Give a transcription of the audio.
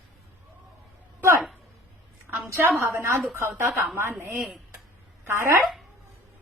पण आमच्या भावना दुखावता कामा नयेत, कारण.